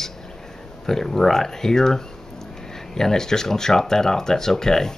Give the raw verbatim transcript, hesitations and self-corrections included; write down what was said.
Put it right here. Yeah, and it's just gonna chop that off. That's okay.